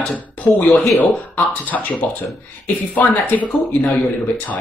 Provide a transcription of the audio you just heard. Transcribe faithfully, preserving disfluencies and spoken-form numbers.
To pull your heel up to touch your bottom. If you find that difficult, you know you're a little bit tight.